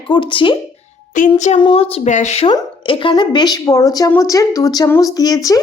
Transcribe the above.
করছি 3 চামচ বেসন, এখানে বেশ বড় চামচের 2 চামচ দিয়েছি।